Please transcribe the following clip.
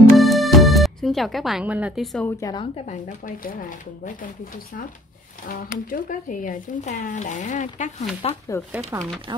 Xin chào các bạn, mình là Tisu, chào đón các bạn đã quay trở lại cùng với kênh Tisu Shop. Hôm trước thì chúng ta đã cắt hoàn tất được cái phần áo.